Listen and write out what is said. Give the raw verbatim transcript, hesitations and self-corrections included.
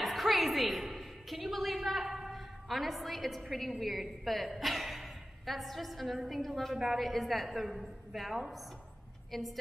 Crazy! Can you believe that? Honestly, it's pretty weird, but that's just another thing to love about it is that the valves, instead